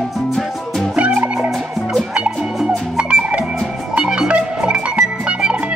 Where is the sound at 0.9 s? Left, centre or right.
Right.